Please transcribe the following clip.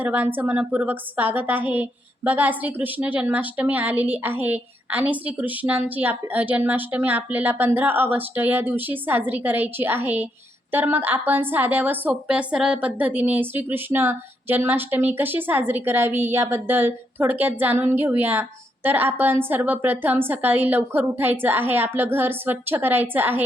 सर्वांचं मनपूर्वक स्वागत आहे. बघा, श्रीकृष्ण जन्माष्टमी आलेली आहे आणि श्रीकृष्णांची जन्माष्टमी आपल्याला 15 ऑगस्ट या दिवशी साजरी करायची आहे. तर मग आपण साध्या व सोप्या सरळ पद्धतीने श्रीकृष्ण जन्माष्टमी कशी साजरी करावी याबद्दल थोडक्यात जाणून घेऊया. तर आपण सर्वप्रथम सकाळी लवकर उठायचं आहे, आपलं घर स्वच्छ करायचं आहे.